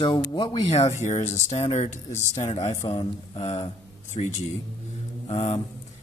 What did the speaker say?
So what we have here is a standard iPhone 3G.